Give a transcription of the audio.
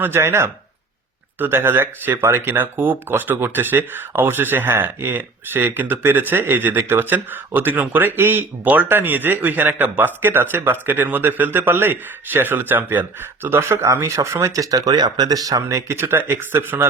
যায় না। তো দেখা যাক সে পারে কিনা। খুব কষ্ট করছে সে, অবশেষে হ্যাঁ সে কিন্তু পেরেছে। এই যে দেখতে পাচ্ছেন অতিক্রম করে এই বলটা নিয়ে যে ওইখানে একটা বাস্কেট আছে, বাস্কেটের মধ্যে ফেলতে পারলেই সে আসলে চ্যাম্পিয়ন। তো দর্শক, আমি সবসময় চেষ্টা করি আপনাদের সামনে কিছুটা এক্সেপশনাল।